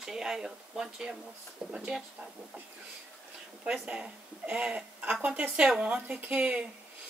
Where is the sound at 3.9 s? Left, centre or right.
Right.